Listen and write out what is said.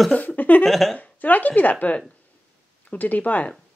Did I give you that book? Or did he buy it?